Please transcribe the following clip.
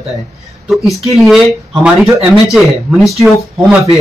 है। तो इसके लिए हमारी जो MHA है, ministry of home affair.